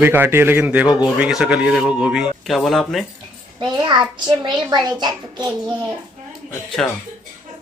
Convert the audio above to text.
काटी है, लेकिन देखो गोभी की शक्ल, ये देखो गोभी। क्या बोला आपने? मेरे हाथ से मेरे बड़े चाचू के लिए है। अच्छा।